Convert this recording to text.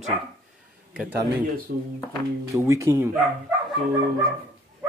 Ketamine. Yes, to weaken him. To.